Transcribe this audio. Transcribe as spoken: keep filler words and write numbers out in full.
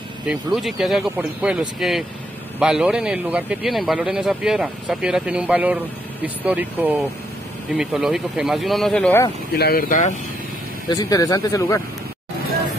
Que influye y que hace algo por el pueblo, es que valoren el lugar que tienen, valoren esa piedra. Esa piedra tiene un valor histórico y mitológico que más de uno no se lo da, y la verdad es interesante ese lugar.